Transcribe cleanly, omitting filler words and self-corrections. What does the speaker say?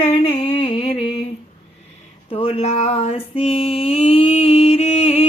રે તુલસી રે.